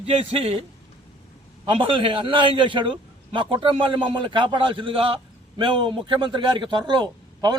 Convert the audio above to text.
చేసి మమ్మల్ని అన్యాయం చేశాడు. మా కుటుంబాన్ని మమ్మల్ని కాపాడాల్సిందిగా మేము ముఖ్యమంత్రి గారికి త్వరలో పవన్.